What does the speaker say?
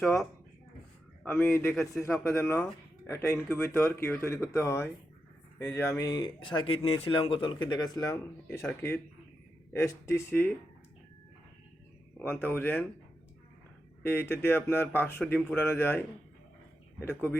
সব আমি দেখাচ্ছিলাম আপনার জন্য একটা ইনকিউবেটর কীভাবে তৈরি করতে হয়। এই যে আমি সার্কিট নিয়েছিলাম, গতকালকে দেখাচ্ছিলাম এই সার্কিট STC 1000। এইটাতে আপনার 500 ডিম ফুটানো যায়। এটা খুবই।